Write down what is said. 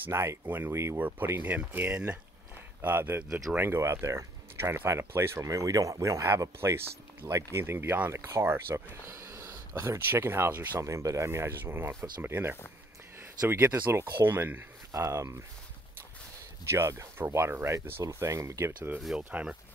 Night when we were putting him in the Durango out there, trying to find a place for him. We don't have a place like anything beyond a car, so other chicken house or something. But I mean, I just wouldn't want to put somebody in there. So we get this little Coleman jug for water, right? This little thing, and we give it to the old timer.